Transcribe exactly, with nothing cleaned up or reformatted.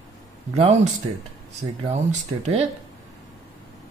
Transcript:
Ground state, সেই ground স্টেটে।